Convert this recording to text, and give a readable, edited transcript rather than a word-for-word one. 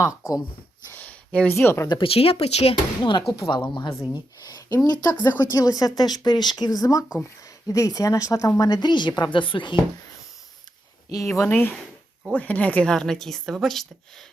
Маком. Я його з'їла, правда, печія пече, ну, вона купувала в магазині. І мені так захотілося теж пиріжків з маком. І дивіться, я знайшла там у мене дріжджі, правда, сухі. І вони. Ой, яке гарне тісто, ви бачите?